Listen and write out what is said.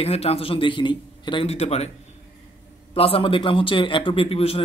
এখানে ট্রান্সলেশন দেখিনি, সেটা কিন্তু দিতে পারে। প্লাস আমরা দেখলাম হচ্ছে অ্যাপ্রোপ্রিয়েট প্রিপোজিশনের।